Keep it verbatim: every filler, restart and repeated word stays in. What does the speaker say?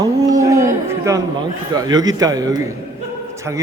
아우, 계단 많기도. 여기 있다, 여기. 장애.